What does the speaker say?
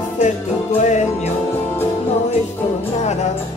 Ser tu dueño, no hizo nada.